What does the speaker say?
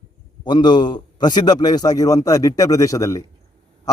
ಒಂದು ಪ್ರಸಿದ್ಧ ಪ್ಲೇಸ್ ಆಗಿರುವಂಥ ದಿಟ್ಟೆ ಪ್ರದೇಶದಲ್ಲಿ.